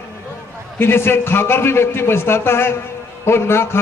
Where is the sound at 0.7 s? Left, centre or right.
Left.